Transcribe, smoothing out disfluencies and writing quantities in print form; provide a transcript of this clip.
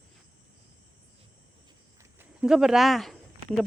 இங்கே பாரா, இங்கே.